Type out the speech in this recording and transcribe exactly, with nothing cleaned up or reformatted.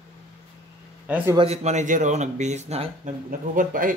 Ayan si budget manager oh, nagbihis na ay. Nag naghubad pa ay.